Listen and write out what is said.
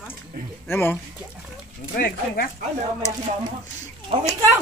Ano mo? Pre, gusto mo ka? Okay ka.